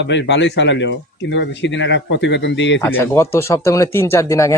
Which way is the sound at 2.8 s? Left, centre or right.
Centre.